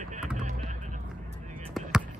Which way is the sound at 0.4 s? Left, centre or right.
Right.